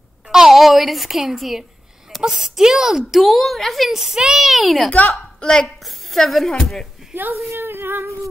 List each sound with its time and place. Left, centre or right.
0.3 s a woman's voice: centre
3.1 s a child's voice: centre
3.9 s a child's voice: centre
4.8 s a woman's voice: left
5.4 s a child's voice: centre
7.3 s a sound: right